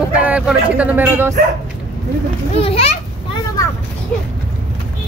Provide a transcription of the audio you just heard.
Buscar el colochito número 2. Bueno, vamos.